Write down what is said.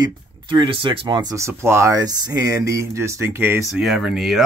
Keep 3 to 6 months of supplies handy just in case you ever need.